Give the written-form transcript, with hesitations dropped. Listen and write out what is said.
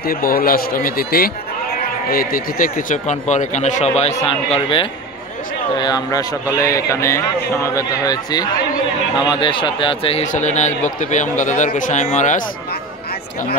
বহুলাষ্টমী তিথি। এই তিথিতে কিছুক্ষণ পর এখানে সবাই স্নান করবে। তাই আমরা সকলে এখানে সমবেত হয়েছি। আমাদের সাথে আছে his holiness Bhaktipriyam Gadadhar Goswami Maharaj. আমরা।